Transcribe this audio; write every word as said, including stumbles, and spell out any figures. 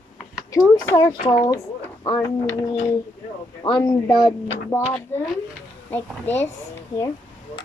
Two circles on the on the bottom like this here.